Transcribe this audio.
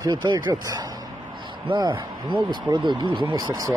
Apie tai, kad, na, žmogus pradeda būt homoseksualas.